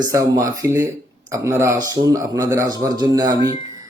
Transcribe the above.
সাহেব মাহফিলে আপনারা আসুন। আপনাদের আসবার জন্য আমি